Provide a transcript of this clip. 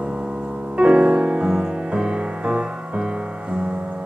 (no speech)